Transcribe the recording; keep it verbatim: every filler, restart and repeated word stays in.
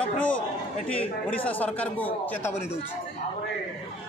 ତରଫରୁ ଏଠି ଓଡ଼ିଶା ସରକାରଙ୍କୁ ଚେତାବନୀ ଦେଉଛି।